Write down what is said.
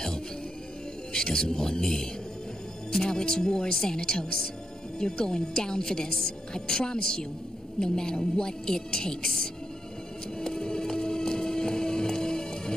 Help. She doesn't want me. Now it's war, Xanatos. You're going down for this. I promise you, no matter what it takes.